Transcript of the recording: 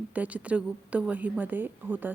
त्या चित्रगुप्त वहीमध्ये होत.